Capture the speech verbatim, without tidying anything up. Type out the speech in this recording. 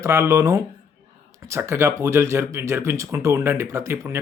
క్షేత్రాల్లోనూ చక్కగా పూజలు జరిపి జరిపించుకుంటూ ఉండండి. ప్రతి పుణ్య.